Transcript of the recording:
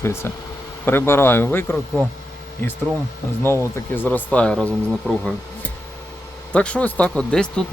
Прибираю викрутку, і струм знову таки зростає разом з напругою. Так що ось так от десь тут.